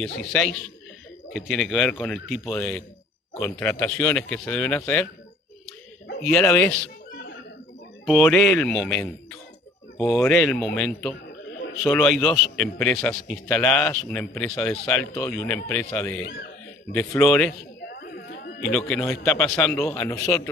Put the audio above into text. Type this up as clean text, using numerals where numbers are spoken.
16, que tiene que ver con el tipo de contrataciones que se deben hacer, y a la vez, por el momento, solo hay dos empresas instaladas, una empresa de Salto y una empresa de Flores, y lo que nos está pasando a nosotros.